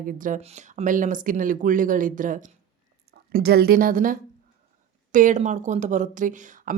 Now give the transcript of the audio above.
ಆಗಿದ್ರೆ, ಆಮೇಲೆ ನಮ್ಮ ಸ್ಕಿನ್ನಲ್ಲಿ ಗುಳ್ಳೆಗಳಿದ್ರೆ ಜಲ್ದಿನ ಅದನ್ನು ಪೇಡ್ ಮಾಡ್ಕೊತ ಬರುತ್ತೆ ರೀ.